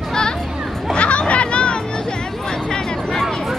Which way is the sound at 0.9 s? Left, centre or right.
Left.